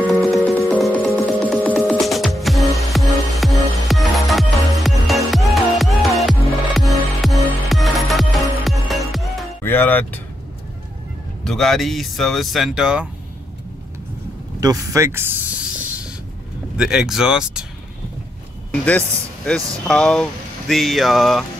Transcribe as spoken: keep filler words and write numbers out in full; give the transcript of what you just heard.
We are at Ducati Service Center to fix the exhaust. This is how the uh,